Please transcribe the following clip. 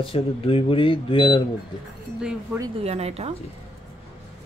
আছে হলো 2 ভরি 2 আনার মধ্যে। 2 ভরি 2 আনা এটা।